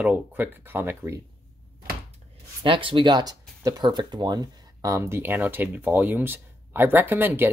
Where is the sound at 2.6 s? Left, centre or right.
Right.